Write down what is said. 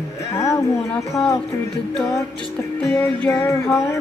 I wanna crawl through the dark just to feel your heart.